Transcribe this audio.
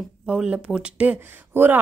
பவுலில் போட்டுட்டு ஒரு